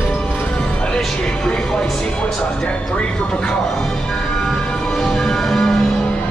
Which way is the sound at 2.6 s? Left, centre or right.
Left.